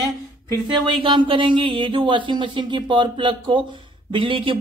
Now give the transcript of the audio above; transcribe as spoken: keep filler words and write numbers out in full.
फिर से वही काम करेंगे, ये जो वॉशिंग मशीन की पावर प्लग को बिजली की।